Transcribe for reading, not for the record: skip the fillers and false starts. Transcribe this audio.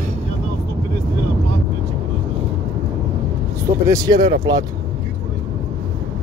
Ja dao 150.000 platu, neće niko doći da radi. 150.000 evra platu. Niko neće.